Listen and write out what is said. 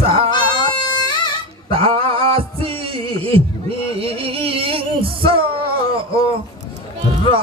Tasi ningso.